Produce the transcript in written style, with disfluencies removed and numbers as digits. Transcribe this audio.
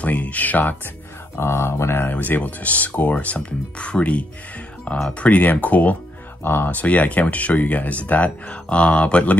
Shocked when I was able to score something pretty damn cool. So yeah, I can't wait to show you guys that. But let